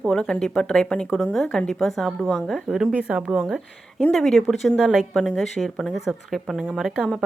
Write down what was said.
போல் கண்டிப்பாக ட்ரை பண்ணி கொடுங்க. கண்டிப்பாக சாப்பிடுவாங்க, விரும்பி சாப்பிடுவாங்க. இந்த வீடியோ பிடிச்சிருந்தா லைக் பண்ணுங்கள், ஷேர் பண்ணுங்கள், சப்ஸ்கிரைப் பண்ணுங்கள். மறக்காமல்.